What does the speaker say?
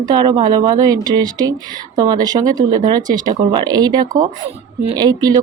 আরও ভালো ভালো ইন্টারেস্টিং তোমাদের সঙ্গে তুলে ধরার চেষ্টা করবো। আর এই দেখো, এই পিলো।